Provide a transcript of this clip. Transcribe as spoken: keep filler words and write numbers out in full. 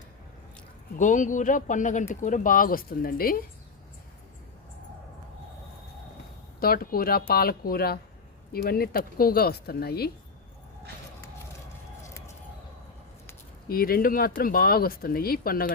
గోంగూర, పొన్నగంటి కూర బాగా వస్తుందండి. తోటకూర, పాలకూర ఇవన్నీ తక్కువగా వస్తున్నాయి. ఈ రెండు మాత్రం బాగా వస్తున్నాయి. పొన్నగంటి.